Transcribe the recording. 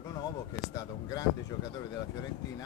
Borgonovo, che è stato un grande giocatore della Fiorentina.